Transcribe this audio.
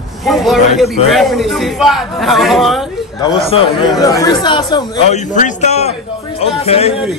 Boy, right here be rapping and shit. How hard? That what's up, man? Freestyle something. Oh, you freestyle? Okay.